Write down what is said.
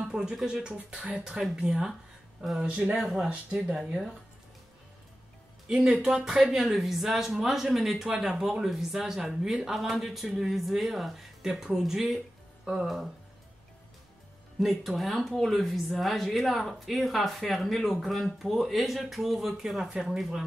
Un produit que je trouve très très bien. Je l'ai racheté d'ailleurs. Il nettoie très bien le visage. Moi, je me nettoie d'abord le visage à l'huile avant d'utiliser des produits nettoyants pour le visage. Il raffermit le grain de peau et je trouve qu'il raffermit vraiment.